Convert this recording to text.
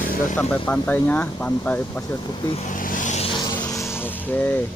Sudah sampai pantainya, Pantai Pasir Putih. Oke.